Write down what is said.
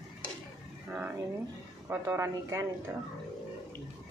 Nah, ini kotoran ikan itu.